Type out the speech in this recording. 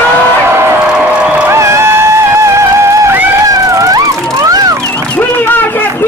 We are the